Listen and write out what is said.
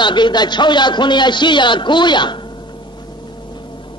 ပရိသတ်600 900 800 900။